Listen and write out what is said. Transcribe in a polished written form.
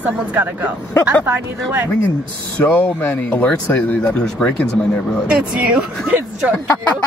Someone's got to go. I'm fine either way. I've been getting so many alerts lately that there's break-ins in my neighborhood. It's you. It's drunk you.